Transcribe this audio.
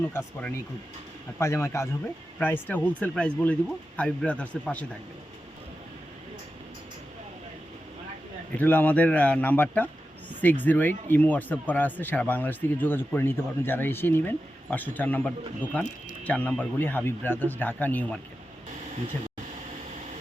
কাজ করা নিখুঁত, আর পাজামায় কাজ হবে। প্রাইসটা হোলসেল প্রাইস বলে দিব, হাবিব ব্রাদার্সের পাশে থাকবে। এটা হলো আমাদের নাম্বারটা 608, ইমো হোয়াটসঅ্যাপ করা আছে, সারা বাংলাদেশ থেকে যোগাযোগ করে নিতে পারবেন। যারা এসে নেবেন, 504 নাম্বার দোকান, 4 নাম্বার গলি, Habib brothers, Dhaka new market. নিচে।